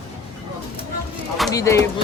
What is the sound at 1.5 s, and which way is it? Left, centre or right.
Speech, centre.